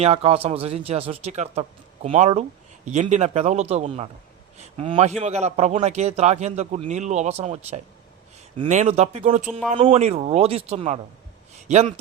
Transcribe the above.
ఆకాశము సృజించిన సృష్టికర్త కుమారుడు ఎండిన పెదవులతో ఉన్నాడు. మహిమగల ప్రభునకే త్రాగేందుకు నీళ్లు అవసరం వచ్చాయి. నేను దప్పికొనుచున్నాను అని రోధిస్తున్నాడు. ఎంత